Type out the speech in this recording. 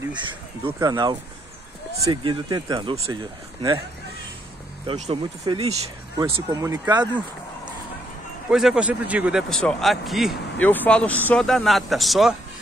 Do canal Seguindo Tentando, ou seja, né? Então estou muito feliz com esse comunicado. Pois é, que eu sempre digo, né, pessoal? Aqui eu falo só da nata, só.